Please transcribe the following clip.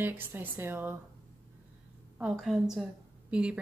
They sell all kinds of beauty